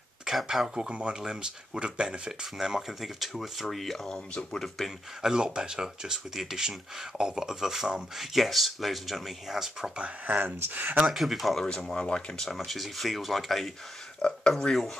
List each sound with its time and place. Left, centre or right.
0.5 s speech: centre
0.8 s speech: right
3.0 s speech: centre
5.2 s speech: centre
9.9 s speech: right
10.4 s speech: right
11.1 s speech: centre
11.5 s speech: centre
12.5 s speech: centre
14.2 s speech: left